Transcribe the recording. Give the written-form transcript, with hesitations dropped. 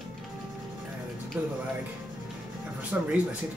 And it's a bit of a lag. And for some reason I seem to